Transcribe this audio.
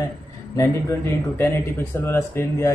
1920 × 1080 pixel वाला screen दिया।